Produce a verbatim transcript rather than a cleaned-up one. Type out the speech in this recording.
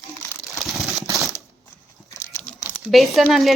बेसन आणलेलं.